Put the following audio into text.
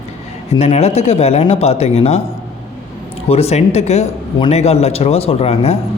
இந்த நிலத்துக்கு விலைன்னு பார்த்தீங்கன்னா ஒரு சென்ட்டுக்கு 1.25 லட்ச ரூபா சொல்கிறாங்க.